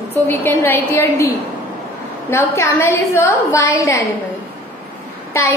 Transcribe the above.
So we can write here D. Now camel is a wild animal. Tiger.